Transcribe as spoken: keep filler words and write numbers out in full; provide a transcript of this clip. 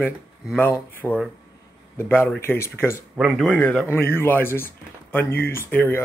Mount for the battery case, because what I'm doing is I'm gonna utilize this unused area.